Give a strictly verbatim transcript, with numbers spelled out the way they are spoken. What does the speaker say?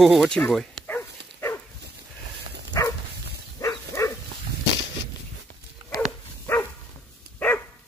Oh, watch him, boy.